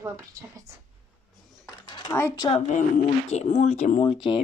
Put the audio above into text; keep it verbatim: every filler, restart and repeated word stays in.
Vă pricepeți. Aici avem multe, multe, multe.